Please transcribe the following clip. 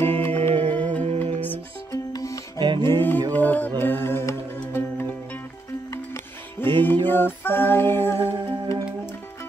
Tears and in your blood, in your fire.